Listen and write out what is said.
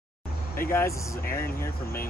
Hey guys, this is Aaron here from Main.